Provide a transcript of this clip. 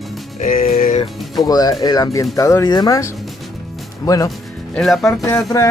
Un poco el ambientador y demás. Bueno, en la parte de atrás.